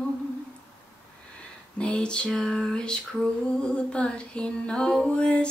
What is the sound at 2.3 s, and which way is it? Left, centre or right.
Female singing, centre.